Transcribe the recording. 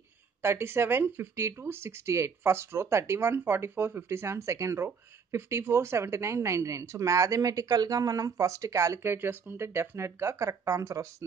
37, 52, 68 first row, 31, 44, 57 second row, 54, 79, 99. So మ్యాథమెటికల్గా మనం first calculate చేసుకుంటే డెఫినెట్గా కరెక్ట్ ఆన్సర్ వస్తుంది.